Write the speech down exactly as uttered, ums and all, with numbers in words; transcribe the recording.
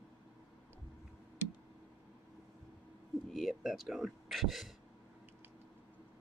Yep, that's gone.